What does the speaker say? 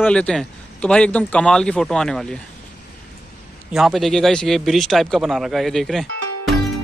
लेते हैं तो भाई एकदम कमाल की फ़ोटो आने वाली है। यहाँ पे देखिएगा इस ये ब्रिज टाइप का बना रखा है, ये देख रहे हैं।